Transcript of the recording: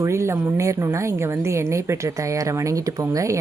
தொழிலில் முன்னேறணும்னா இங்கே வந்து எண்ணெய் பெற்ற தாயாரை வணங்கிட்டு போங்க.